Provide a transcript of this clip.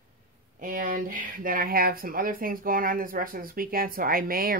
And then I have some other things going on this rest of this weekend, so I may or